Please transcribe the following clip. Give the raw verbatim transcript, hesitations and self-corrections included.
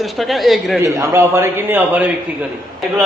টাকা এ গ্রেডের। আমরা অফারে কিনি, অফারে বিক্রি করি। এগুলো।